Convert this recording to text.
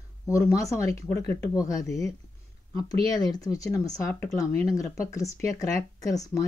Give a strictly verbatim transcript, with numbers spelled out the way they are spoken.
ஒரு மாதம் வரைக்கும் கூட கெட்டு போகாது. அப்படியே அதை எடுத்து வச்சு நம்ம சாப்பிட்டுக்கலாம். வேணுங்கிறப்ப கிறிஸ்பியாக கிராக்கர்ஸ் மாதிரி.